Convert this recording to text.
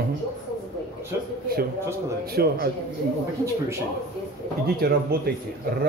Все? Все. Все сказали? Все. Покиньте помещение. Идите работайте.